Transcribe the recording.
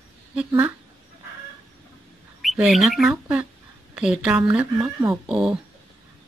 Nét móc. Về nét móc á, thì trong nét móc một ô.